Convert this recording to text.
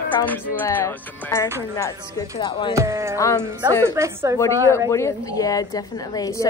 Crumbs left. I reckon that's good for that one. Yeah. That was the best so far, I reckon. Yeah, definitely.